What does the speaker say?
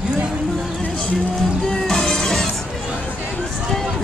You're my sugar.